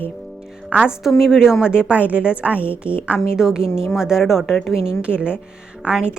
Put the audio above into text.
आज तुम्ही व्हिडिओमध्ये पाहिलेलंच आहे की आम्ही दोघींनी mother daughter twinning केलं आहे आणि.